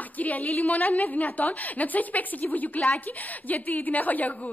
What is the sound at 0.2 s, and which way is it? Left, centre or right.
A woman's voice, left.